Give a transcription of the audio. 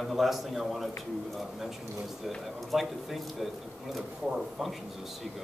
And the last thing I wanted to mention was that I would like to think that one of the core functions of SeaGL